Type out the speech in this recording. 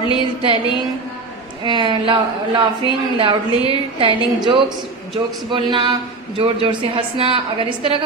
Telling, laughing loudly, telling jokes, jokes बोलना, जोर जोर से हंसना, अगर इस तरह का।